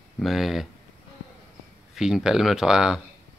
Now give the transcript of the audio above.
Med fine palmetræer.